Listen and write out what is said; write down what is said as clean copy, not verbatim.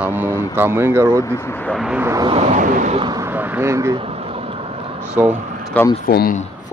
I'm on Kamwenge Road. This is Kamwenge Road. Kamwenge. So it comes from